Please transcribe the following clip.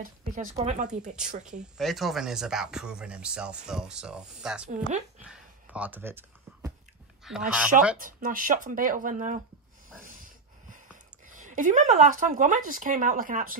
Because Gromit might be a bit tricky. Beethoven is about proving himself, though, so that's part of it. Nice shot. Nice shot from Beethoven, though. If you remember last time, Gromit just came out like an absolute